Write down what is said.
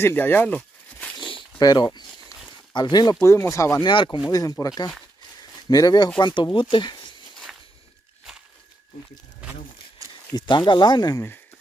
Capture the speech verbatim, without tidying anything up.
De hallarlo. Pero al fin lo pudimos sabanear, como dicen por acá. Mire, viejo, cuánto bute. Y están galanes, mire.